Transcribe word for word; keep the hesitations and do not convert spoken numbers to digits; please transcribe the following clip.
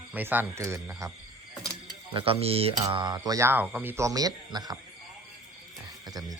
ไม่สั้นเกินนะครับ แล้วก็มีตัวยาวก็มีตัวเมตรนะครับ ก็จะมี